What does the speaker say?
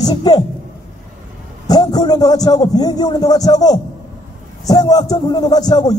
20개 탱크 훈련도 같이 하고 비행기 훈련도 같이 하고 생화학전 훈련도 같이 하고.